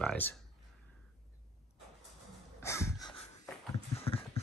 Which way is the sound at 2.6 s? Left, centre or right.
Centre.